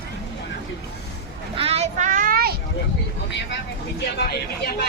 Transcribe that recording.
ไอ้ไฟ